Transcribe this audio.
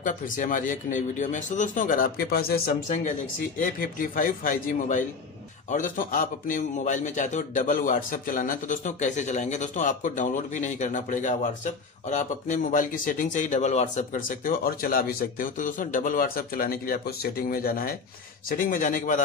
आपका फिर से हमारी एक नई वीडियो में। सो दोस्तों, अगर आपके पास है Samsung Galaxy A55 5G mobile और दोस्तों आप अपने मोबाइल में चाहते हो डबल व्हाट्सएप चलाना, तो दोस्तों कैसे चलाएंगे? दोस्तों आपको डाउनलोड भी नहीं करना पड़ेगा व्हाट्सएप और आप अपने मोबाइल की सेटिंग से ही डबल व्हाट्सएप कर सकते हो और चला भी सकते हो। तो दोस्तों डबल व्हाट्सएप चलाने के लिए आपको सेटिंग में जाना है। सेटिंग में जाने के बाद।